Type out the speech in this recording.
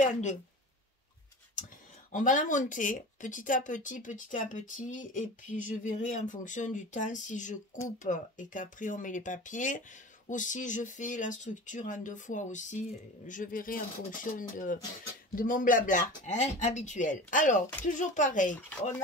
En deux. On va la monter petit à petit, petit à petit, et puis je verrai en fonction du temps si je coupe et qu'après on met les papiers, ou si je fais la structure en deux fois aussi, je verrai en fonction de mon blabla, hein, habituel. Alors, toujours pareil, on